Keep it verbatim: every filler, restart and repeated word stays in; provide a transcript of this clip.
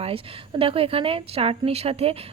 তো দেখো, এখানে চাটনির সাথে।